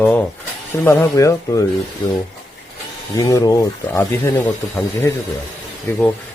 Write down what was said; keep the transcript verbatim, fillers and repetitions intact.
쓸만하고요. 또 요 링으로 또 압이 새는 것도 방지해주고요. 그리고.